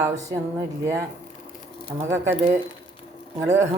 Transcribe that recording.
ആവശ്യമൊന്നുമില്ല. നമുക്കൊക്കെ ഇത് നിങ്ങൾ.